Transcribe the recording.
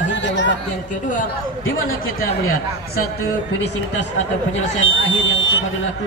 Hingga babak yang kedua, di mana kita melihat satu finishing touch atau penyelesaian akhir yang coba dilakukan.